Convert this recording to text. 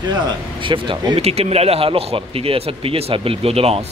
شفتها. ومن كي يكمل عليها الآخر كي بيسها بالكودرون.